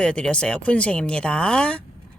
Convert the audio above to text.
보여드렸어요. 군생입니다.